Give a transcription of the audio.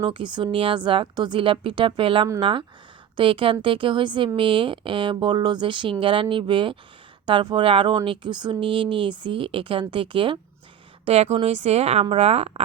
কিছু নেওয়া যাক। তো জিলাপিটা পেলাম না। তো এখান থেকে হয়েছে মেয়ে বলল যে সিঙ্গারা নিবে, তারপরে আরও অনেক কিছু নিয়ে নিয়েছি এখান থেকে। তো এখন হয়েছে আমরা।